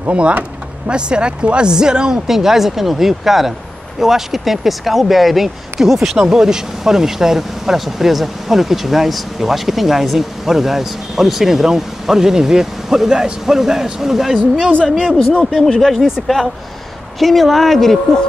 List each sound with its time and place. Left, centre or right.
0.8 s speech: right
15.0 s speech: right
15.5 s speech: centre
17.2 s speech: centre